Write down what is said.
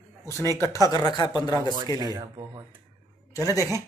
उसने इकट्ठा कर रखा है 15 अगस्त के लिए। बहुत। चले देखें।